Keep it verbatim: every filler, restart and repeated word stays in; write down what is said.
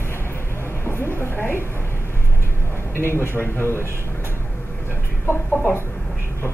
Mhm, okej. In English or in Polish? It's up to you. Po, po polsku proszę. Po.